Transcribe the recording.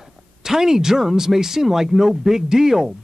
Tiny germs may seem like no big deal.